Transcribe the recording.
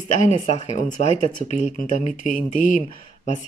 Ist eine Sache, uns weiterzubilden, damit wir in dem, was